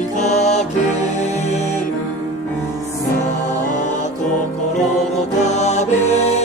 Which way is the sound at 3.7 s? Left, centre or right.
Left.